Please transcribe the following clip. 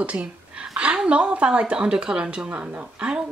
Team. I don't know if I like the undercut on Jeonghan though. I don't